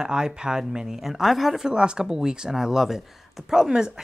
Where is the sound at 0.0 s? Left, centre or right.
Centre.